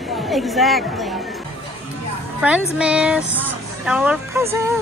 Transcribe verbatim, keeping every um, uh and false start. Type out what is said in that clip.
Exactly. Friends miss. Got a lot of presents.